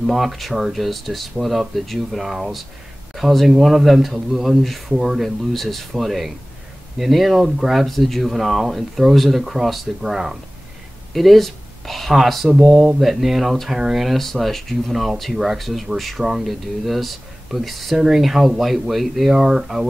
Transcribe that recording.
Mock charges to split up the juveniles, causing one of them to lunge forward and lose his footing. The Nano grabs the juvenile and throws it across the ground. It is possible that Nanotyrannus slash juvenile T-Rexes were strong to do this, but considering how lightweight they are, I